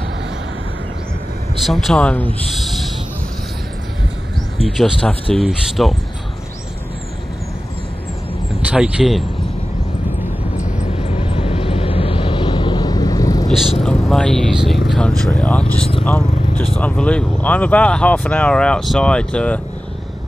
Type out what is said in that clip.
Sometimes you just have to stop and take in this amazing country. I'm just unbelievable. I'm about half an hour outside.